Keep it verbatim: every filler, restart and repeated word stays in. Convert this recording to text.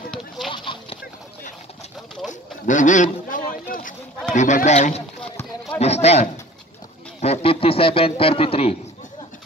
No good. Rebound by Justin. For fifty-seven forty-three.